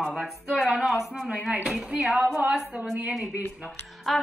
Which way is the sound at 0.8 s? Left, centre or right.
Centre.